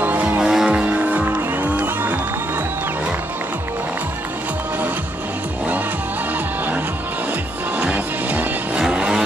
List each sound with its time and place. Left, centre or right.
0.0 s music: right
0.4 s music: centre
0.8 s music: right
7.8 s music: right
8.7 s vehicle: centre